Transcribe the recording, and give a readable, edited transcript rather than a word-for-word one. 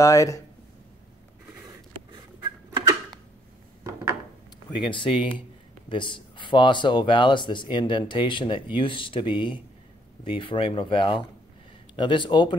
Side, we can see this fossa ovalis, this indentation that used to be the foramen ovale. Now this opening